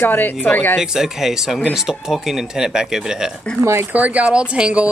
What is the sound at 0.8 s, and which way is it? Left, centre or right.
Speech, centre.